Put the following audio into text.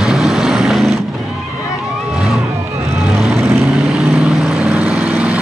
(no speech)